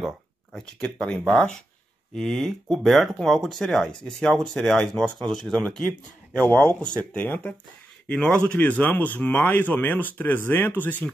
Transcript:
Ó, a etiqueta está lá embaixo e coberto com álcool de cereais. Esse álcool de cereais nosso que nós utilizamos aqui é o álcool 70 e nós utilizamos mais ou menos 350